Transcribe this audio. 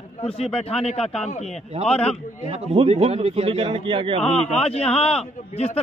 कुर्सी बैठाने का काम किए हैं। और हम भूमि शुद्धिकरण किया गया। हाँ, आज यहाँ जिस तरह।